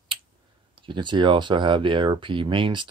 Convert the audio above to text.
You can see I also have the ARP main.